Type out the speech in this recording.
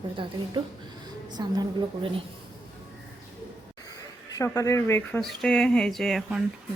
তাড়াতাড়ি একটু স্নানগুলো করে নিই। সকালের ব্রেকফাস্টে এই যে এখন।